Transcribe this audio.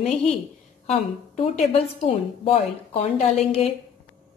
में ही हम 2 tablespoon boiled corn डालेंगे।